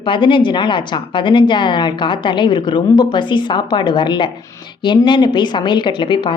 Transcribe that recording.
15 நாள் ஆச்சான். 15ஆவது நாள் காத்தால இவருக்கு ரொம்ப பசி, சாப்பாடு வரல. என்னன்னு போய் சமையல் கட்டில் போய்.